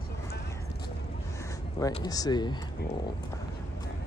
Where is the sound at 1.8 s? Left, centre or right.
Centre.